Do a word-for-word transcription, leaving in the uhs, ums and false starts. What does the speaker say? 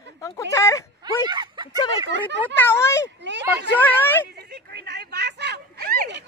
Ang kutsara. Uy, unsa may kuriputa oy. Pag sure oy.